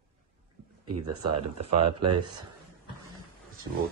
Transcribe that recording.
Either side of the fireplace. As you walk